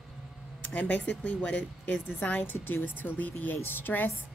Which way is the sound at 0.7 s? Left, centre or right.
Left.